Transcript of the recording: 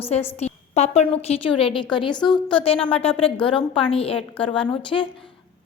પ્રોસેસથી પાપડનું ખીચું ready કરીશું. તો તેના માટે આપણે ગરમ પાણી એડ કરવાનું છે.